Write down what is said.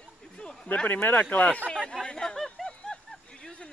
De primera clase.